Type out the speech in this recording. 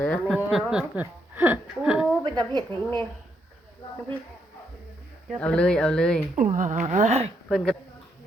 แมว โอ้ เป็นตาเผ็ดแท้อีแม่ น้องพี่ เอาเลย เอาเลย ว้าย เพิ่นก็